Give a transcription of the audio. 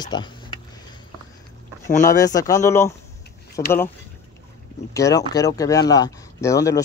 Está. Una vez sacándolo, suéltalo. Quiero que vean de dónde lo